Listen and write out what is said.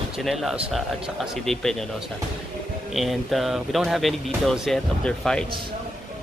Janela at saka si Dave Peñalosa. And we don't have any details yet of their fights.